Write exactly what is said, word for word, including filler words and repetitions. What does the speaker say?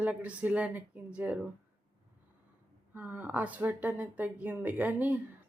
అక్కడ సెలైన్ ఎక్కించారు. ఆ స్వెట్ అనేది తగ్గింది కానీ.